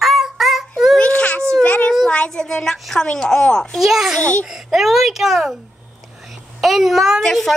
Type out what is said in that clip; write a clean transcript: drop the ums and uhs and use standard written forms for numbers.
We catch butterflies and they're not coming off. Yeah. See? They're like, and Mommy.